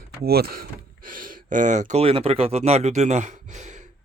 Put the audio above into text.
От. Коли, наприклад, одна людина.